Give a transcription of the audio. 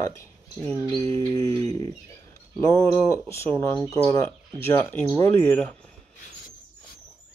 Quindi loro sono ancora già in voliera.